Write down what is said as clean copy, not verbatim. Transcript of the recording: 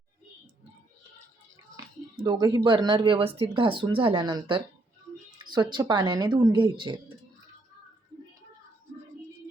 दोघंही बर्नर व्यवस्थित घासून झाल्यानंतर स्वच्छ पाण्याने धुवून घ्यायचे आहेत.